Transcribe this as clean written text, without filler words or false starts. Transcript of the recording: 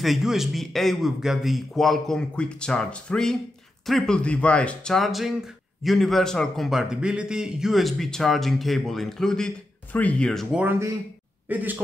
The USB-A, we've got the Qualcomm Quick Charge 3, triple device charging, universal compatibility, USB charging cable included, 3 years warranty. It is